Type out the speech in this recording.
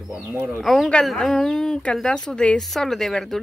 O un caldazo de solo de verdura.